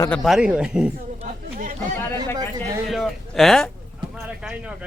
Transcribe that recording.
ભારી હોય. હે.